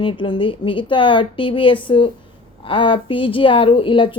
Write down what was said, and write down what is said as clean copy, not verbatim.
యూనిట్లు ఉంది. మిగతా టీబీఎస్, పీజీఆర్ ఇలా.